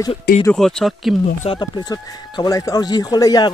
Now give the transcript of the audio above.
এইডোখৰত চাওক কি মজা এটা প্লেচত খাবলৈ আহিছোঁ। আৰু যিসকলে ইয়াৰ।